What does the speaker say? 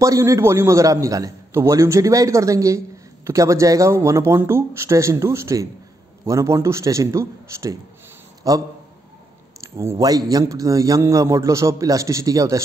Per unit volume अगर आप निकालें तो वॉल्यूम से डिवाइड कर देंगे तो क्या बच जाएगा, 1/2 stress into strain, 1/2 stress into strain. अब Y Young modulus of elasticity क्या होता है?